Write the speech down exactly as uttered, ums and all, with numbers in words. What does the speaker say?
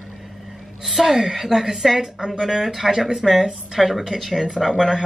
So, like I said, I'm gonna tidy up this mess, tidy up the kitchen, so that when I have